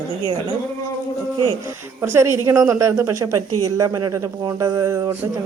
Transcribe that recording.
ഇറങ്ങുകയാണ്. ഓക്കെ, കുറച്ച് നേരം ഇരിക്കണമെന്നുണ്ടായിരുന്നു, പക്ഷേ പറ്റിയില്ല. മുന്നോട്ട് പോകേണ്ടത് കൊണ്ട്.